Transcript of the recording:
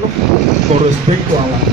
Con respecto a la